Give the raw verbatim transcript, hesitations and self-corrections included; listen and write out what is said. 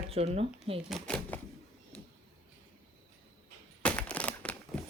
জন্য এই যে।